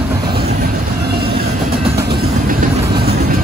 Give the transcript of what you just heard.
(no speech)